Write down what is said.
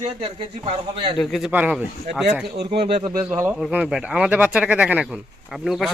1.5 KG পার হবে আর কি। 1.5 KG পার হবে। আচ্ছা। ওরকম বেশ ভালো। ওরকম ব্যাট। আমাদের বাচ্চাটাকে দেখেন এখন আপনি উপাস।